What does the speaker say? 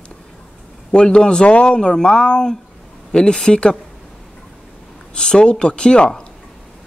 O olho do anzol normal, ele fica solto aqui, ó.